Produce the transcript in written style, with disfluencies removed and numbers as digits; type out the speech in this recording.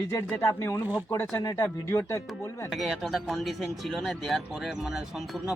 নিজের যেটা আপনি অনুভব করেছেন, এটা ভিডিওটা একটু বলবেন? আগে এতটা কন্ডিশন ছিল না, দেওয়ার পরে মানে সম্পূর্ণ।